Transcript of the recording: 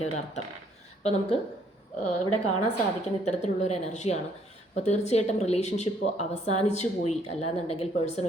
ഒരർത്ഥം. അപ്പോൾ നമുക്ക് ഇവിടെ കാണാൻ സാധിക്കുന്ന ഇത്തരത്തിലുള്ള ഒരു എനർജിയാണ്. അപ്പോൾ തീർച്ചയായിട്ടും റിലേഷൻഷിപ്പ് അവസാനിച്ചു പോയി, അല്ലാന്നുണ്ടെങ്കിൽ പേഴ്സൺ.